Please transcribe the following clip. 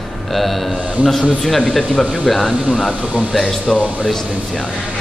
Una soluzione abitativa più grande in un altro contesto residenziale.